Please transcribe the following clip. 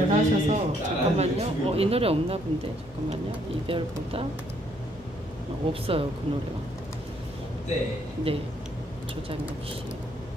하셔서 잠깐만요. 이 노래 없나 본데 잠깐만요. 이별보다 없어요, 그 노래가. 네. 네, 조장혁 씨.